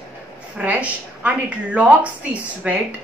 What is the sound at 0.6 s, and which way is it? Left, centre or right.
A woman's voice, right.